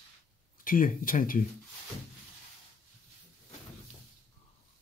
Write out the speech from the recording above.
뒤에, 이찬이 뒤에.